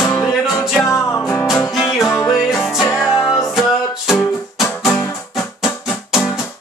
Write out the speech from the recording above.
Little John, he always tells the truth.